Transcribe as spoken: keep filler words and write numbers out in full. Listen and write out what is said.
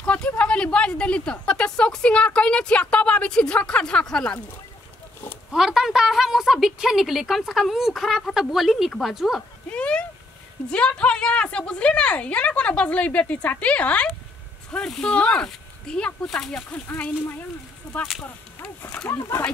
कथी भ गेली बाजि देली त कते शौक सिंगार कइने छी आ तब आबै छी झाँखा झाँखा लागू। हरदम त अहाँ मुँह से बिखे निकले, कम से कम मुँह खराब है त बोली निक बाजू। जेठ है यहाँ से बुझली ना, ये ना कोनो बजलै बेटी चाटी है। छोड़ दियो धिया पुता है अखन आइन माया से बात करत है खाली।